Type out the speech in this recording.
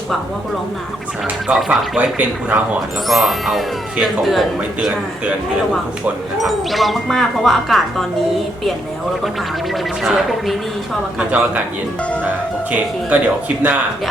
กว่าเพราะว่าเขาร้องนาน ใช่ก็ฝากไว้เป็นอุทาหรณ์แล้วก็เอาเคสของผมไปเตือนเตือนเตือนทุกคนนะครับ ระวังมากๆ เพราะว่าอากาศตอนนี้เปลี่ยนแล้วแล้วก็หนาวด้วยเนาะ ใช่ เชื้อพวกนี้นี่ชอบอากาศ มันจะอากาศเย็นใช่โอเค ก็เดี๋ยวคลิปหน้า เดี๋ยว